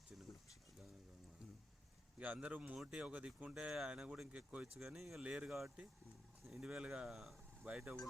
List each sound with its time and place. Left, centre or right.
2.1 s speech: right
2.7 s speech: centre
3.1 s speech: centre
3.6 s speech: centre
4.8 s speech: centre
5.5 s speech: centre